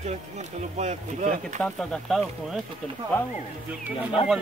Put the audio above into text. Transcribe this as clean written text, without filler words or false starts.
No te los voy a cobrar. Si crees que tanto has gastado con eso, te los pago. Yo no me voy.